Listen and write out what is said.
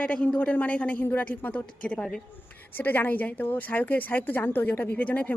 এটা হিন্দু হোটেল মানে এখানে হিন্দুরা ঠিক মতো খেতে পারবে, সেটা জানাই যায়। তো সায়ক তো জানতো যে ওটা বিফের জন্যই ফেমাস।